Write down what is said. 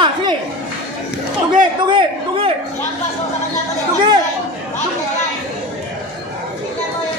Sige. Tugi, tugi, tugi. Tugi.